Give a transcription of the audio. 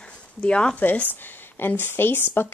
The Office and Facebook.